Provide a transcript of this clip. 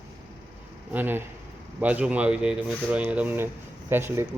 અને બાજુમાં આવી જાય તો મિત્રો, અહીંયા તમને ફેસલિટ.